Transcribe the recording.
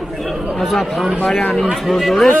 Ազատ Համբարյան ինձ հորդորեց։